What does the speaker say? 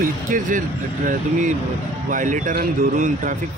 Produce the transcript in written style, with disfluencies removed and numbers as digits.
इतके जे तुमी वायलेटरांक धरून ट्राफीक.